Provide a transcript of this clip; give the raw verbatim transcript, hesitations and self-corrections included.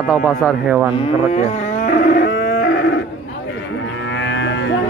Atau pasar hewan Kerek ya.